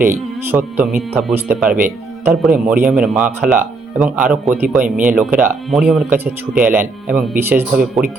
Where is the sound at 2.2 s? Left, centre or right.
Centre.